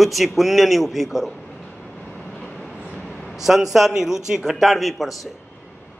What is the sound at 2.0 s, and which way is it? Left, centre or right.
Train, left.